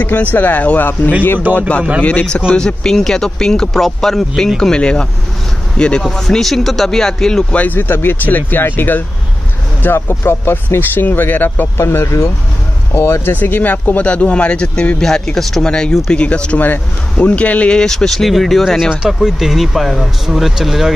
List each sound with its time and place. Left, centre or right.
0.0 s speech: left
2.0 s speech: left
7.5 s speech: left
11.8 s speech: left; by 16.5 s centre
16.5 s speech: left; by 20.9 s centre